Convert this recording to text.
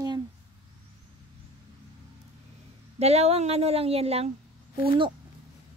Yan. Dalawang ano lang yan lang. Puno.